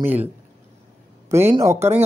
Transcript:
Meal. Pain occurring